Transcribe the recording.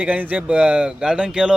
ठिकाणी जे गार्डन केलं.